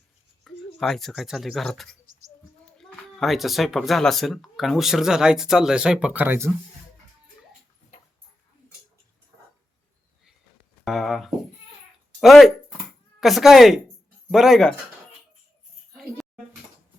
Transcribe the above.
आईचं काय चाललंय घरात? आईचा स्वयंपाक झाला असेल, कारण उशीर झाला. आईचं चाललंय स्वयंपाक करायचं. हा. अय, कसं काय, बरं आहे का?